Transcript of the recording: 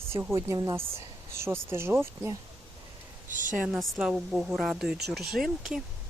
Сьогодні в нас 6 жовтня. Ще нас, слава Богу, радують жоржинки.